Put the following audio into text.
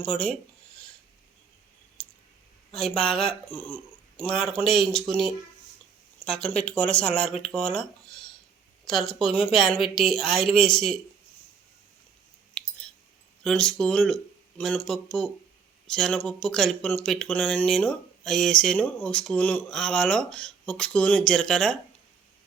పొడి అవి బాగా మాడకుండా వేయించుకుని పక్కన పెట్టుకోవాలి, చల్లారి పెట్టుకోవాలి. తర్వాత పొయ్యి మీద ప్యాన్ పెట్టి ఆయిల్ వేసి 2 స్పూన్లు మినపప్పు శనగపప్పు కలిపి పెట్టుకున్నానండి నేను, అవి వేసాను. ఒక స్పూను ఆవాలు, ఒక స్పూను జీలకర్ర.